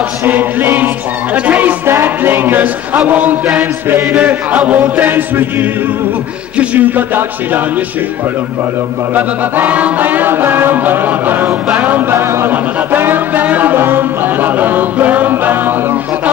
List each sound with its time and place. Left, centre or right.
0.2 s chant: right
9.1 s chant: centre